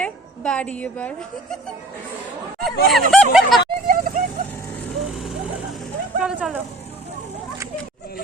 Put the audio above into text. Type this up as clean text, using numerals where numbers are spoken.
বাড়ি এবার। চলো চলো।